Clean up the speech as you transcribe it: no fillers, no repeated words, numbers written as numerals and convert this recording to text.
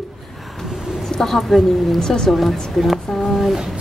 ちょっとハプニングに少々お待ちください。